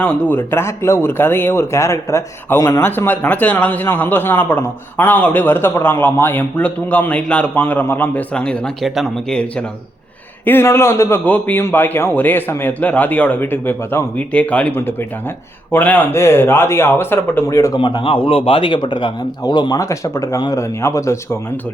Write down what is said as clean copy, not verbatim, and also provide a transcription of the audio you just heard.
வந்து ஒரு ட்ராக்ல ஒரு கதையை ஒரு கேரக்டரை அவங்க நினச்ச மாதிரி நினச்சது நடந்துச்சுன்னா அவங்க சந்தோஷம் தானே படணும். ஆனால் அவங்க அப்படியே வருத்தப்படுறாங்களாமா, என் புள்ள தூங்காமல் நைட்லாம் இருப்பாங்கிற மாதிரிலாம் பேசுகிறாங்க. இதெல்லாம் கேட்டால் நமக்கே எரிச்சல் ஆகுது. இதுக்கு நடுவில் வந்து இப்போ கோபியும் பாக்கியாவும் ஒரே சமயத்தில் ராதிகாவோட வீட்டுக்கு போய் பார்த்தா அவங்க வீட்டையே காலி பண்ணிட்டு போயிட்டாங்க. உடனே வந்து ராதிகா அவசரப்பட்டு முடிவெடுக்க மாட்டாங்க, அவ்வளோ பாதிக்கப்பட்டிருக்காங்க, அவ்வளோ மன கஷ்டப்பட்டிருக்காங்கிறத ஞாபகத்தில் வச்சுக்கோங்கன்னு சொல்லி.